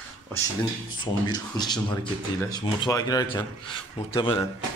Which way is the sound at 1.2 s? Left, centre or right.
Centre.